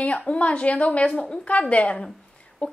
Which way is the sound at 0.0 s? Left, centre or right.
Left.